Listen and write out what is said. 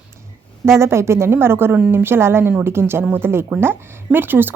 దాదాపు అయిపోయిందండి. మరొక 2 నిమిషాలు అలా నేను ఉడికించాను మూత లేకుండా. మీరు చూసుకో.